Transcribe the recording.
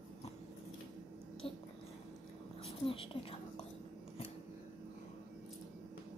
Finish the chocolate.